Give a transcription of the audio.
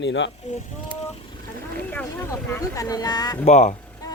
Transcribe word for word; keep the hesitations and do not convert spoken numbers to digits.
นี่เนาะ ปลูกอยู่คันเฮามีเฮาก็ปลูกคือกันนี่ล่ะ บ่